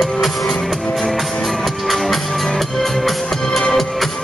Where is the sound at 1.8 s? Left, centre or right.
Centre.